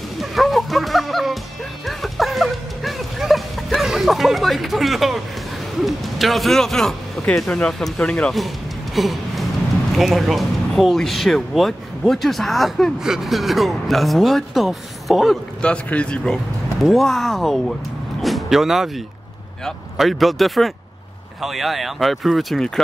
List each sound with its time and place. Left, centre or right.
0.2 s music: centre
5.9 s speech: centre
8.9 s gasp: centre
9.9 s speech: centre
15.6 s speech: centre
16.8 s speech: centre